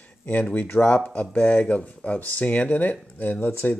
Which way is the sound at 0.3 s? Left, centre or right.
Left.